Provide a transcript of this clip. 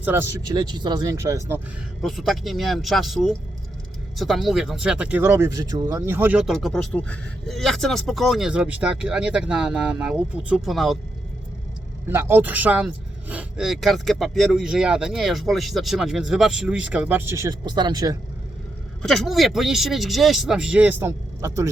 Coraz szybciej leci, coraz większa jest. No, po prostu tak nie miałem czasu, co tam mówię, no co ja takiego robię w życiu. No, nie chodzi o to, tylko po prostu ja chcę na spokojnie zrobić, tak, a nie tak na łupu, cupu, na odchrzan, kartkę papieru i że jadę. Nie, ja już wolę się zatrzymać, więc wybaczcie ludziska, wybaczcie się, postaram się. Chociaż mówię, powinniście mieć gdzieś, co tam się dzieje z tą aktualizacją.